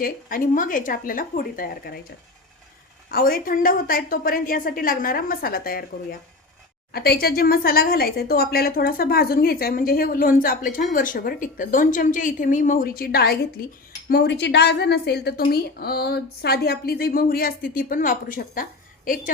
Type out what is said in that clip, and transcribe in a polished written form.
आणि मग याच्या आपल्याला फोडी तयार करायच्या. आवळे थंड होत आहेत तोपर्यंत यासाठी लागणारा मसाला तयार करूया. आता याच्यात जे मसाला घालायचा आहे तो आपल्याला थोडासा भाजून घ्यायचा आहे, म्हणजे हे लोणचं आपलं छान वर्षभर टिकतं. 2 चमचे इथे मी मोहरीची डाळ घेतली. मोहरीची डाळ जर नसेल तर तुम्ही साधी आपली जी मोहरी असते ती पण वापरू शकता. 1